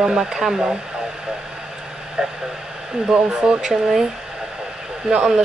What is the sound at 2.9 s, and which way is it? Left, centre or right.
Speech, centre.